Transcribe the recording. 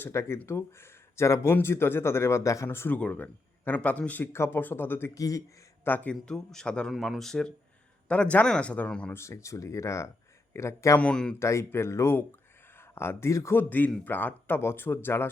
সেটা কিন্তু যারা বঞ্চিত আছে তাদের এবার দেখানো শুরু করবেন। কারণ প্রাথমিক শিক্ষা পর্ষদ আদতে কী তা কিন্তু সাধারণ মানুষের তারা জানে না। সাধারণ মানুষ অ্যাকচুয়ালি এরা এরা কেমন টাইপের লোক। আর দীর্ঘদিন প্রায় 8টা বছর যারা